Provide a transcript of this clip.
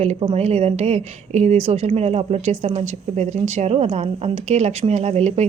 వెళ్ళిపోమని, లేదంటే ఇది సోషల్ మీడియాలో అప్లోడ్ చేస్తామని చెప్పి బెదిరించారు. అందుకే లక్ష్మి అలా వెళ్ళిపోయింది.